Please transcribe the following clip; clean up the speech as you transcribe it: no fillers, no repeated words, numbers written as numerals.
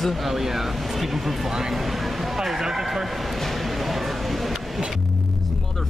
Oh yeah, let's keep them from flying. Oh, is that what that's for? This mother.